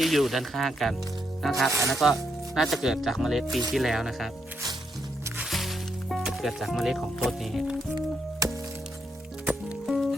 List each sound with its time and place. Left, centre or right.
0.0 s speech: centre
5.5 s music: centre
6.3 s speech: centre
8.4 s music: right
9.8 s music: centre